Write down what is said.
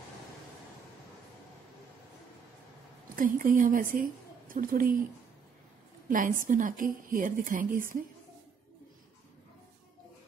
कहीं कहीं हम ऐसे थोड़ी थोड़ी लाइंस बना के हेयर दिखाएंगे इसमें।